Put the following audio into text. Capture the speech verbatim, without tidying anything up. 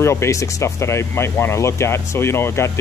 Real basic stuff that I might wanna look at. So, you know, I got